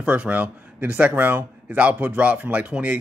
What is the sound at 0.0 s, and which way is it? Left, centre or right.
Speech, right.